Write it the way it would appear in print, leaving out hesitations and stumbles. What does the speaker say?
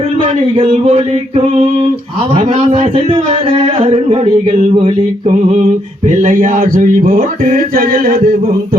அருள்மணிகள் ஒலிக்கும். அவன் அசைந்து வர அருள்மணிகள் ஒலிக்கும். பிள்ளையார் சுழி போட்டு செயல் எதுவும்.